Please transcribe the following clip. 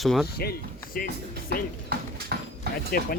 Sel, sel, sel.